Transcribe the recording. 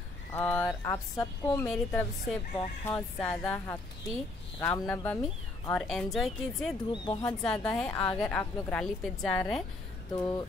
और आप सबको मेरी तरफ से बहुत ज़्यादा हैप्पी रामनवमी और एंजॉय कीजिए। धूप बहुत ज़्यादा है, अगर आप लोग रैली पे जा रहे हैं तो।